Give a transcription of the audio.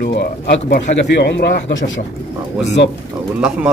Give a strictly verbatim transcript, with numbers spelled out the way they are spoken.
أكبر حاجة فيه عمرها حداشر شهر. وال- بالظبط. والأحمر.